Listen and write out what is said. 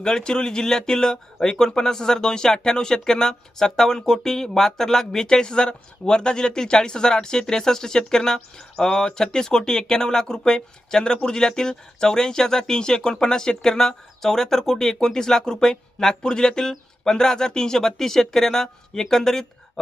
गडचिरोली जिल्ह्यातील 49,298 शेतकऱ्यांना 57 कोटी 72 लाख 42 हजार. वर्धा जिल्ह्यातील 40,863 शेतकऱ्यांना 36 कोटी 91 लाख रुपये. चंद्रपूर जिल्ह्यातील 84,349 शेतकऱ्यांना 74 कोटी 29 लाख रुपये. नागपूर जिल्ह्यातील 15,332 शेतकऱ्यांना एकंदरीत.